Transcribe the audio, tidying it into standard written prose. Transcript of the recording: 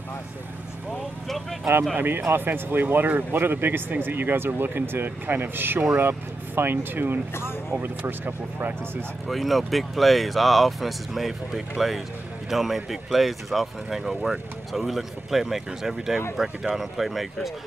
I mean, offensively, what are the biggest things that you guys are looking to kind of shore up, fine-tune over the first couple of practices? Well, you know, big plays. Our offense is made for big plays. You don't make big plays, this offense ain't gonna work. So we're looking for playmakers. Every day we break it down on playmakers.